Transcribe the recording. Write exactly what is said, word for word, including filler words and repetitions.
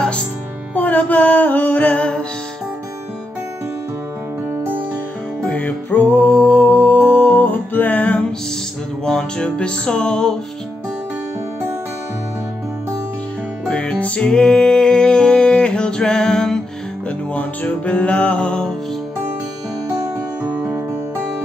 What about us? We're problems that want to be solved. We're children that want to be loved.